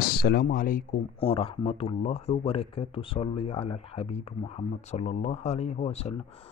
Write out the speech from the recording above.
السلام عليكم ورحمة الله وبركاته. صلي على الحبيب محمد صلى الله عليه وسلم.